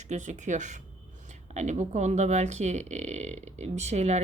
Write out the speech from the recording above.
Gözüküyor. Hani bu konuda belki bir şeyler.